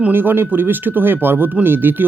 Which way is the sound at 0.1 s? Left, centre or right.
Right.